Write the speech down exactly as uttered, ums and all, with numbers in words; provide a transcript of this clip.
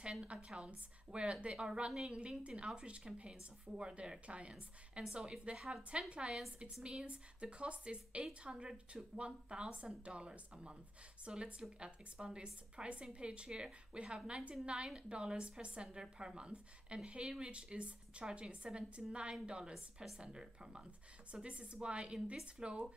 ten accounts where they are running LinkedIn outreach campaigns for their clients. And so if they have ten clients, it means the cost is eight hundred to one thousand dollars a month. So let's look at Expandi's pricing page here. We have ninety-nine dollars per sender per month, and HeyReach is charging seventy-nine dollars per sender per month. So this is why in this flow,